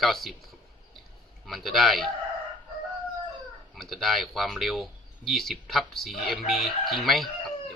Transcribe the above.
90ครับ มันจะได้ความเร็ว 20/4 MB จริงไหมครับเดี๋ยว